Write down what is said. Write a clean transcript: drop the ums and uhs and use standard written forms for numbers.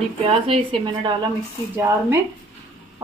प्याज है, इसे मैंने डाला मिक्सी जार में।